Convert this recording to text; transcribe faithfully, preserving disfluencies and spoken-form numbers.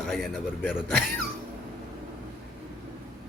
Kanya na barbero tayo.